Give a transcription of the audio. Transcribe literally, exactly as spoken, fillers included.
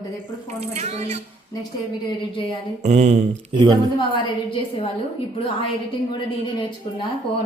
ఎప్పుడు ఫోన్ పట్టుకొని నెక్స్ట్ ఏ video edit చేయాలి. ఉమ్, ఇదిగోండి. ఇంతకుముందు మా వారు ఎడిట్ చేసేవాళ్ళు, ఇప్పుడు ఆ ఎడిటింగ్ కూడా నేనే నేర్చుకున్నా ఫోన్.